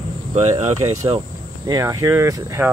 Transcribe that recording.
But okay, so yeah, here's how